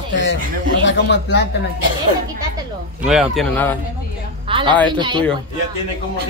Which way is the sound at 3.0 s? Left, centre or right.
Centre.